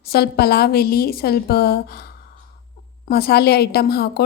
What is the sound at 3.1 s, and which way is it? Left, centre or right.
A woman's voice, left.